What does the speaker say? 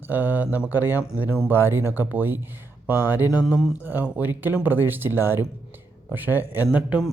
നമുക്കറിയാം, ഇതിനു മുമ്പ് ആര്യനൊക്കെ പോയി. അപ്പോൾ ആര്യനൊന്നും ഒരിക്കലും പ്രതീക്ഷിച്ചില്ല ആരും. പക്ഷേ എന്നിട്ടും.